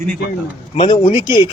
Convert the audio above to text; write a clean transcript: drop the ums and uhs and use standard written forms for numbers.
মানে উনি কি?